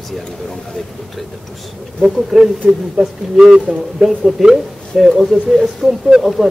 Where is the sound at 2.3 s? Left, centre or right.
Centre.